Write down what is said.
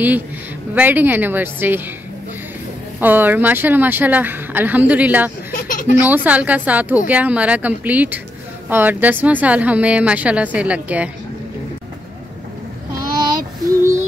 Wedding anniversary और माशाल्लाह माशाल्लाह अल्हम्दुलिल्लाह 9 साल का साथ हो गया हमारा कंप्लीट और 10वां साल हमें माशाल्लाह से लग गया है।